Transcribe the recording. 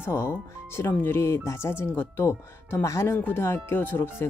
실업률이 낮아진 것도 더 많은 고등학교 졸업생.